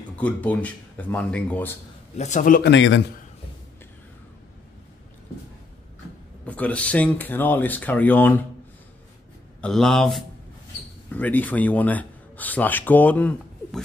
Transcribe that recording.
A good bunch of mandingos. Let's have a look in here then. We've got a sink and all this carry on. A lav ready for when you want to slash Gordon.